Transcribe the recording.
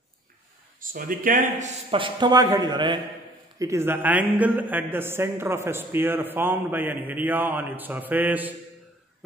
So ಅದಕ್ಕೆ ಸ್ಪಷ್ಟವಾಗಿ ಹೇಳಿದ್ದಾರೆ, it is the angle at the center of a sphere formed by an area on its surface.